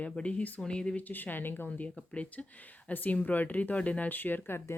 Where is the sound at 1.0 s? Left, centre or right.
Left.